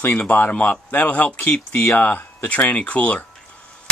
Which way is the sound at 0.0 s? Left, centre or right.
Left.